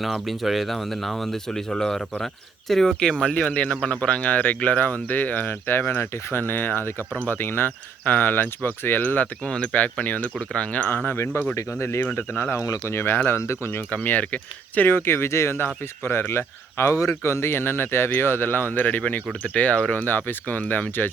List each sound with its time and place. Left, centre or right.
0.0 s speech: centre
3.3 s speech: left
11.5 s speech: left
12.5 s speech: left
12.8 s speech: left
13.9 s speech: left